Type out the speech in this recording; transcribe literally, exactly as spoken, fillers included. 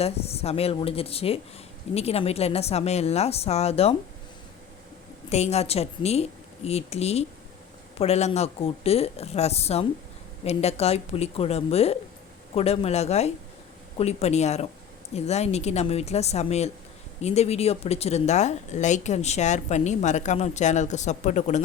சமையல் முடிஞ்சிருச்சு. இன்றைக்கி நம்ம வீட்டில் என்ன சமையல்னால் சாதம், தேங்காய் சட்னி, இட்லி, புடலங்காய் கூட்டு, ரசம், வெண்டைக்காய் புளிக்குழம்பு, குடமிளகாய் குழிப்பணியாரம். இதுதான் இன்றைக்கி நம்ம வீட்டில் சமையல். இந்த வீடியோ பிடிச்சிருந்தா like and share பண்ணி மறக்காமல் நம்ம சேனலுக்கு சப்போர்ட்டு கொடுங்க.